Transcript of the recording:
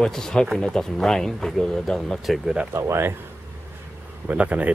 We're just hoping it doesn't rain because it doesn't look too good up that way. We're not going to hit.